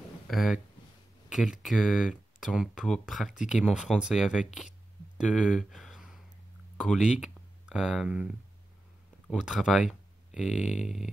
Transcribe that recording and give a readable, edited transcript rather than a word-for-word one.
Quelques temps pour pratiquer mon français avec deux collègues au travail et.